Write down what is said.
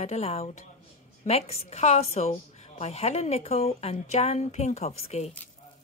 Read aloud. Meg's Castle by Helen Nicoll and Jan Pieńkowski.